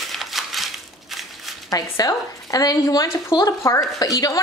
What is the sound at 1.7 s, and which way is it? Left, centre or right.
A woman's voice, left.